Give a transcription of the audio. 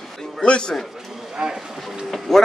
Listen. What